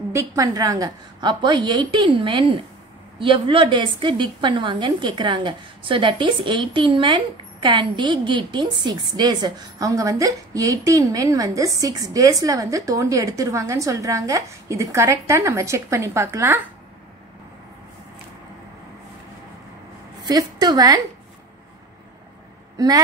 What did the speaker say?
Tick பண்றாங்க. அப்போ 18 மென் எவ்வளோ டேஸ்க்கு டிக் பண்ணுவாங்கன்னு கேட்குறாங்க. So that is 18 men can dig it in 6 days. அவங்க வந்து 18 மென் வந்து 6 டேஸ்ல வந்து தோண்டி எடுத்துருவாங்கன்னு சொல்றாங்க. இது கரெக்டா நம்ம செக் பண்ணி பார்க்கலாம். Fifth one.